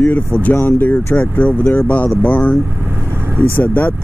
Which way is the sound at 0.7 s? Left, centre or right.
Left.